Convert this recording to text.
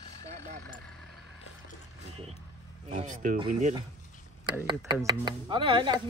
បាទបាទបាទ ស្ទើវិញទៀត ហើយគឺថែមសំណង អត់ទេដាក់។